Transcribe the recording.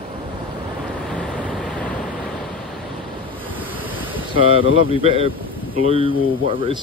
So the lovely bit of blue or whatever it is.